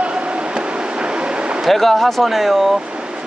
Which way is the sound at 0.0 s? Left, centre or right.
Right.